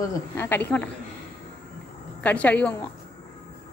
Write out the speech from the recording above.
கடிக்க மாட்டான், கடிச்சு அடி வாங்குவான்.